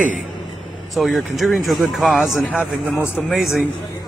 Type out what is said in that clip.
So you're contributing to a good cause and having the most amazing